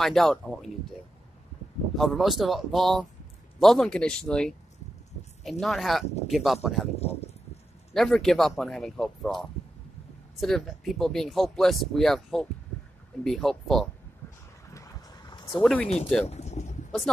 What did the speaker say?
Find out on what we need to do. However, most of all, love unconditionally and not give up on having hope. Never give up on having hope for all. Instead of people being hopeless, we have hope and be hopeful. So what do we need to do? Let's not